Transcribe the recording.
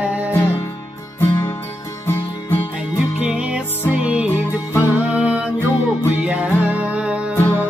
And you can't seem to find your way out.